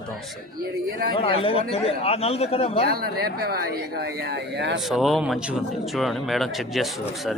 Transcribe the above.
వస్తుంది. సో మంచిగా ఉంది చూడండి. మేడం చెక్ చేస్తుంది ఒకసారి.